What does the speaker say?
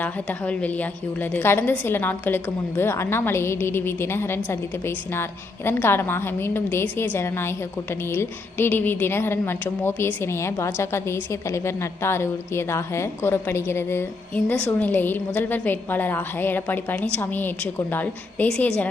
தகவல் வெளியாகியுள்ளது. கடந்த சில நாட்களுக்கு முன்பு அண்ணாமலையை டிடிவி தினகரன் சந்தித்து பேசினார். இதன் காரணமாக மீண்டும் தேசிய ஜனநாயக கூட்டணியில் டிடிவி தினகரன் மற்றும் ஓபிஎஸ் இணைய பாஜக தேசிய தலைவர் நட்டா அறிவுறுத்தியதாக கூறப்படுகிறது. இந்த சூழ்நிலையில் முதல்வர் வேட்பாளராக எடப்பாடி பழனிசாமியை ஏற்றுக் கொண்டால் தேசிய.